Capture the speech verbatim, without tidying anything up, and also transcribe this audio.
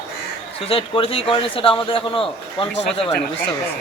Suicide করেছে কি করেনি সেটা আমাদের এখনো কনফার্ম হতে পারেনি, বুঝতে পারছি।